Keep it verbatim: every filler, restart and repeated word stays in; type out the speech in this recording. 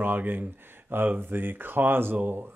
Of the causal.